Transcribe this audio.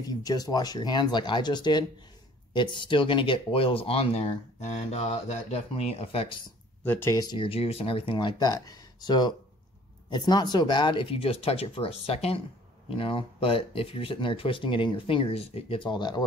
If you've just washed your hands like I just did, it's still going to get oils on there, and that definitely affects the taste of your juice and everything like that. So it's not so bad if you just touch it for a second, you know, but if you're sitting there twisting it in your fingers, it gets all that oil.